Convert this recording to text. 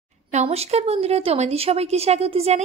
নমস্কার বন্ধুরা, তোমাদের সবাইকে স্বাগত জানাই।